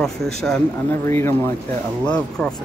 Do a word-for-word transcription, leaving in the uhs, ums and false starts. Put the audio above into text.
Crawfish, I, I never eat them like that. I love crawfish.